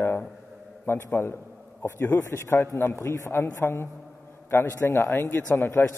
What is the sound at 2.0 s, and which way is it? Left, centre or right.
Speech, left.